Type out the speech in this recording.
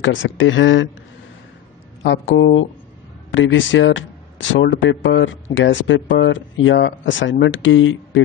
कर सकते हैं। आपको previous year solved paper, guess paper या असाइनमेंट की।